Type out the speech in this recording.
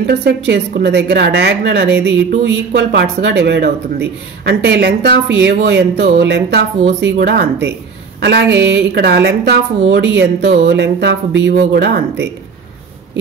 Intersect చేసుకున్న దగ్గర diagonal అనేది టూ ఈక్వల్ పార్ట్స్గా డివైడ్ అవుతుంది. అంటే length of AO ఎంతో length of OC కూడా అంతే. అలాగే ఇక్కడ లెంగ్త్ ఆఫ్ ఓడి ఎంతో length of BO కూడా అంతే.